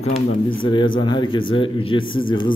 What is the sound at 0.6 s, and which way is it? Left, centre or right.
Speech, left.